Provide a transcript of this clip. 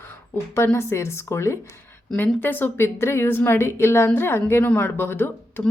ಉಪ್ಪನ್ನು ಸೇರಿಸ್ಕೊಳ್ಳಿ. ಮೆಂತ್ಯ ಸೊಪ್ಪಿದ್ದರೆ ಯೂಸ್ ಮಾಡಿ, ಇಲ್ಲಾಂದರೆ ಹಂಗೇನೂ ಮಾಡಬಹುದು. ತುಂಬ.